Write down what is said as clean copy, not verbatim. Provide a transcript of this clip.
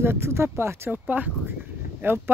Da toda parte, é o parque.